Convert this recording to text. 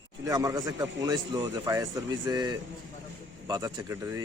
Actually আমার কাছে একটা ফোন আসলো যে ফায়ার সার্ভিসে বাজার সেক্রেটারি।